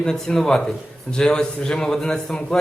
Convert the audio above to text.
Цінувати. Адже ось вже ми в 11 класі.